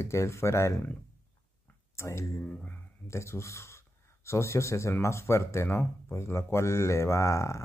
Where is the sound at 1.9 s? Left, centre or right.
Left.